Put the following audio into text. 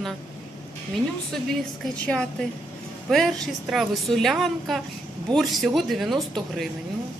Меню собі скачати. Перші страви, солянка, борщ всього 90 гривень. Ну,